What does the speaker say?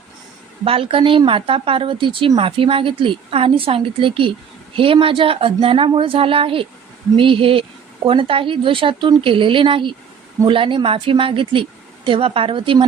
बालकाने माता पार्वतीची माफी मागितली आणि सांगितले की हे माझ्या अज्ञानामुळे झालं आहे. मी हे कोणताही द्वेषातून केलेले नाही. मुलाने माफी मागितली तेव्हा पार्वती.